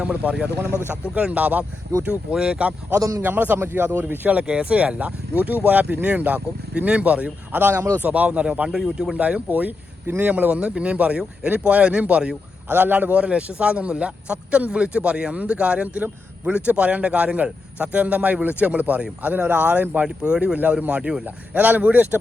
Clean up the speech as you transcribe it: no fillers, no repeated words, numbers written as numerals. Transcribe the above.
നമ്മൾ പറയും. അതുകൊണ്ട് നമുക്ക് ശത്രുക്കൾ ഉണ്ടാവാം, യൂട്യൂബ് പോയേക്കാം. അതൊന്നും നമ്മളെ സംബന്ധിച്ച് അതൊരു വിഷയമുള്ള കേസേ അല്ല. യൂട്യൂബ് പോയാൽ പിന്നെയും ഉണ്ടാക്കും, പിന്നെയും പറയും. അതാണ് നമ്മൾ സ്വഭാവം എന്ന് പറയുന്നത്. പണ്ട് യൂട്യൂബ് ഉണ്ടായാലും പോയി, പിന്നെയും നമ്മൾ വന്ന് പിന്നെയും പറയും, ഇനി പോയാൽ ഇനിയും പറയും. അതല്ലാണ്ട് വേറെ ലക്ഷ്യസ്ഥാനമൊന്നുമില്ല. സത്യം വിളിച്ച് പറയും. എന്ത് കാര്യത്തിലും വിളിച്ച് പറയേണ്ട കാര്യങ്ങൾ സത്യസന്ധമായി വിളിച്ച് നമ്മൾ പറയും. അതിനൊരാളെയും പേടിയുമില്ല, ഒരു മടിയുമില്ല. ഏതായാലും വീഡിയോ.